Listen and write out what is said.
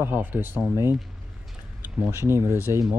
7 дӯстон, мин мошини имрӯзаи мо.